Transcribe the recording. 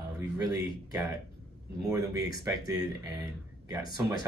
We really got more than we expected and got so much.